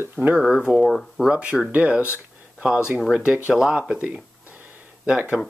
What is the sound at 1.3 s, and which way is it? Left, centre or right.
Speech, right.